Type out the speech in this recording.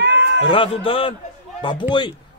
Radudan, Baboi.